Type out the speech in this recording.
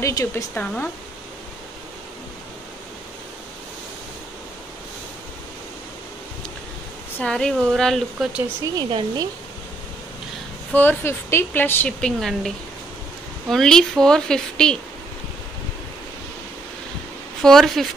చూపిస్తాను. Sari overall look వచ్చేసి ఇదండి. 450 ప్లస్ షిప్పింగ్ అండి. ఓన్లీ 450, 450.